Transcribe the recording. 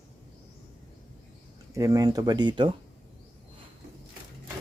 Elemento ba dito?